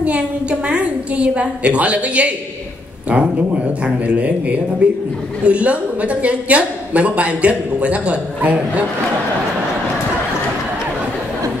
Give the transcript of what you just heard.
Nhang cho má chi vậy ba? Em hỏi là cái gì? Đó đúng rồi, thằng này lễ nghĩa nó biết. Người lớn mà phải thắp nhang chết, mai mốt ba em chết mình cũng phải thắp thôi.